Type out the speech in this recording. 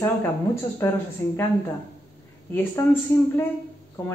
Es algo que a muchos perros les encanta y es tan simple como